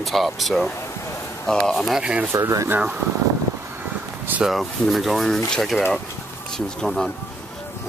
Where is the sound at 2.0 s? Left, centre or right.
Centre.